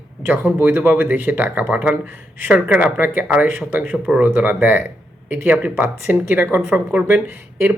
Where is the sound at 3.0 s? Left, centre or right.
Right.